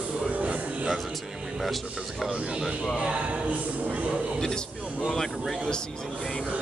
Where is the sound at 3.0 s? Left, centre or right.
Right.